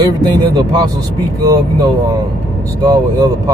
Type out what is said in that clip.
Everything that the apostles speak of, you know, start with Elder